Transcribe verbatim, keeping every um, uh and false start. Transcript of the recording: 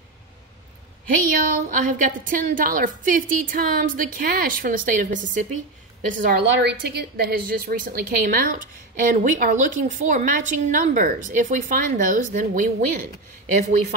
Hey y'all, I have got the ten dollar fifty times the cash from the state of Mississippi. This is our lottery ticket that has just recently came out, and we are looking for matching numbers. If we find those, then we win. If we find